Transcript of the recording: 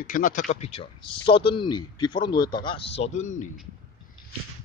You cannot take a picture. Suddenly. Before no였다가 suddenly.